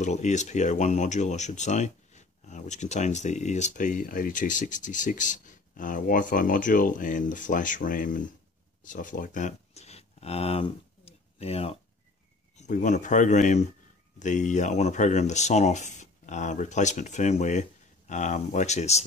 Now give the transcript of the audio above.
Little ESP01 module, I should say, which contains the ESP8266 Wi-Fi module and the flash RAM and stuff like that. Now we want to program the I want to program the Sonoff replacement firmware. Well, actually, it's